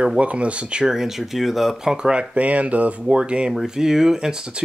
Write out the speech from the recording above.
Welcome to Centurion's Review, the punk rock band of Wargame Review,